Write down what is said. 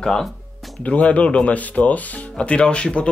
Druhé byl Domestos a ty další potom.